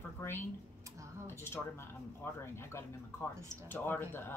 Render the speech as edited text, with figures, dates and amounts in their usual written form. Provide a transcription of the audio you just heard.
Evergreen. Oh. I just ordered I'm ordering, I got them in my cart to order the